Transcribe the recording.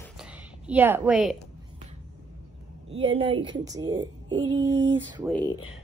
Yeah, wait. Yeah, now you can see it. 80s, wait.